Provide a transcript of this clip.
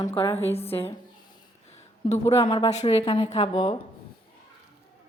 করা হয়েছে। দুপুরে আমার বাসুর এখানে খাবো।